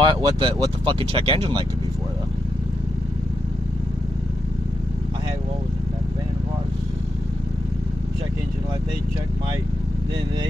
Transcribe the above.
What the fucking check engine light could be for, though. I had, what was it, that van of ours? Check engine light. They checked my, then they.